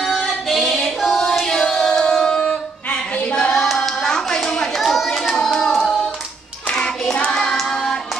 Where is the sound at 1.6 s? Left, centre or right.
Centre.